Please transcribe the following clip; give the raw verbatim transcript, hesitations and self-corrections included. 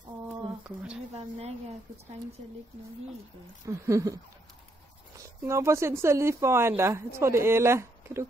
Godt. Åh, jeg kan bare mærke, at jeg kunne trænge til at ligge noget helt godt. Nå, prøv at se, den sidder lige foran dig. Jeg tror, det er Ella. Kan du